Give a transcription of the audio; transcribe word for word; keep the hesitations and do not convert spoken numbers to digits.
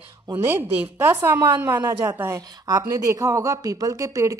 उन्हें देवता समान माना जाता है। आपने देखा होगा पीपल के पेड़।